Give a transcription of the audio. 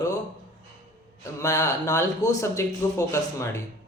ನಾಲ್ಕು ಸಬ್ಜೆಕ್ಟ್ಗೂ ಫೋಕಸ್ ಮಾಡಿ.